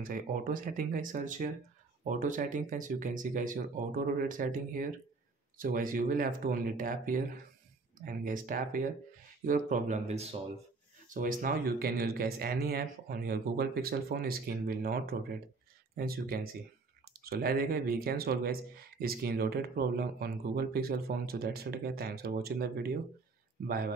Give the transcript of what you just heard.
Auto setting guys, search here, auto setting friends, you can see guys your auto rotate setting here. So guys, you will have to only tap here and guys tap here, your problem will solve. So guys, now you can use guys any app on your Google Pixel phone, screen will not rotate, as you can see. So like that guys, we can solve guys screen rotate problem on Google Pixel phone. So that's it guys, thanks for watching the video. Bye bye.